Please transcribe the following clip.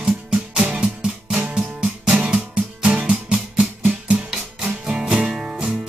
(no speech)